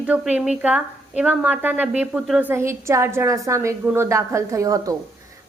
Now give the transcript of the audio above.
પ્રેમિકા એવા માતાના બે પુત્રો સહિત ચાર જણા સામે ગુનો દાખલ થયો હતો.